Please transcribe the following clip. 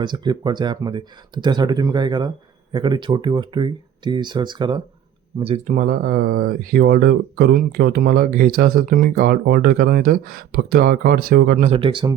फ्लिपकार्टच्या ॲपमध्ये. तर त्यासाठी तुम्ही काय करा, एखादी छोटी वस्तू आहे ती सर्च करा. म्हणजे तुम्हाला ही ऑर्डर करून किंवा तुम्हाला घ्यायचं असेल तुम्ही ऑर्डर करा, नाही तर फक्त कार्ट सेव्ह करण्यासाठी एक 100.